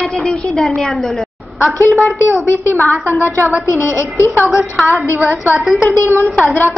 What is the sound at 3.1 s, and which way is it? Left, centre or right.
Speech, left.